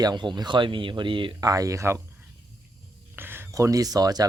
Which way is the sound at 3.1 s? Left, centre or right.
Right.